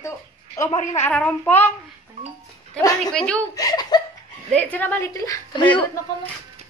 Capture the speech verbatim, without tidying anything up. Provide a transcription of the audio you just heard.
Tuh, lomarina ararompong. Teh balik we juk. Dek, cenah balik lah. Teu Ayo. Duit mah komo.